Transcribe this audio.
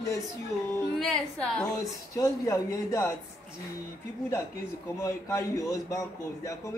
Bless you o. Yes, sir. But just be aware that the people that came to come and carry your husband corpse, they are coming.